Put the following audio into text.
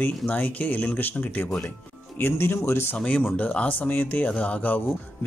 നായ്ക്ക് എല്ലിൻ കഷ്ണം കിട്ടിയ പോലെ. എന്തിനും ഒരു സമയമുണ്ട്, ആ സമയത്തെ അത് ആകാവൂ.